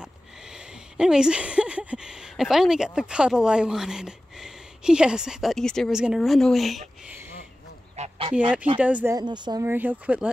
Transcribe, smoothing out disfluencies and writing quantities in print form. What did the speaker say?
Anyways, I finally got the cuddle I wanted. Yes, I thought Easter was going to run away. Yep, he does that in the summer. He'll quit.